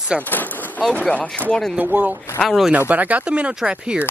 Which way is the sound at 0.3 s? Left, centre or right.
Left.